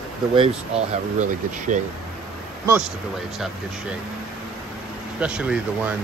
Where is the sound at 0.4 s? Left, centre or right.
Right.